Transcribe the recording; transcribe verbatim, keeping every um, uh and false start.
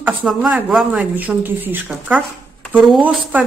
Основная, главная, девчонки, фишка. Как просто.